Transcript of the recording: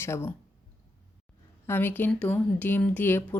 আমি কিন্তু ডিম দিয়ে পুরো।